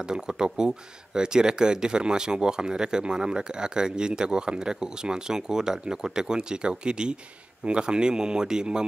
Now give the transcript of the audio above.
Doon ko topp ci rek diffamation boo xam ne rek maanaam rek ak njiiñte goo xam ne rek Ousmane Sonko daal dina ko tegoon ci kaw kii di nga xam ni moom moo di.